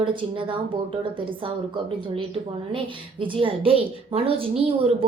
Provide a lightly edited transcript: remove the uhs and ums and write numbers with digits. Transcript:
சின்னதாகவும் போட்டோட பெருசாகவும் இருக்கும் அப்படின்னு சொல்லிட்டு போனோடனே விஜயா, டேய் மனோஜ் நீ ஒரு